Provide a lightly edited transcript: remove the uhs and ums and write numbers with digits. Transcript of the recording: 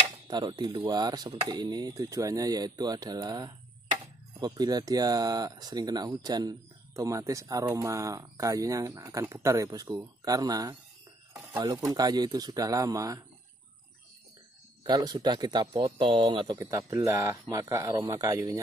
taruh di luar seperti ini. Tujuannya yaitu adalah apabila dia sering kena hujan, otomatis aroma kayunya akan pudar ya bosku. Karena walaupun kayu itu sudah lama, kalau sudah kita potong atau kita belah, maka aroma kayunya